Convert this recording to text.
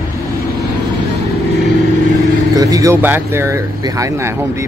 Because if you go back there behind that Home